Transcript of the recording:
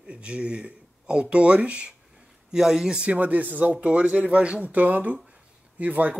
De autores, e aí em cima desses autores ele vai juntando e vai.